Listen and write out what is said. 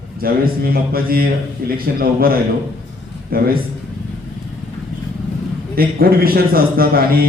ज्यावेळेस मी मप्पाजी इलेक्शनला उभं राहिलो, त्यावेळेस एक गुड विशर्स असतात आणि.